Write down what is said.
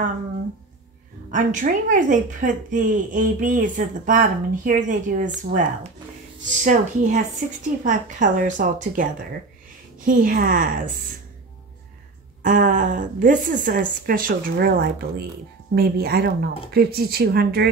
On Dreamer, they put the ABs at the bottom, and here they do as well. So he has 65 colors altogether. He has, this is a special drill, I believe. Maybe, I don't know, 5200.